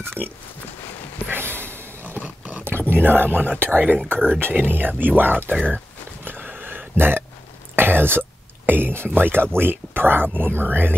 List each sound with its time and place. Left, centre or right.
0.2 s speech: left
1.2 s snort: right
2.2 s dog: right
2.6 s speech: right
6.2 s a sound: right
7.0 s speech: right
7.7 s a sound: right
8.6 s speech: right